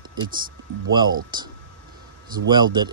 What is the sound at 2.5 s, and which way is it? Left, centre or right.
Speech, centre.